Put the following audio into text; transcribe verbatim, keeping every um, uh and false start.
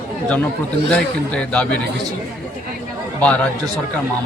জনপ্রতিনিধিরাই কিন্তু এই দাবি রেখেছে বা রাজ্য সরকার।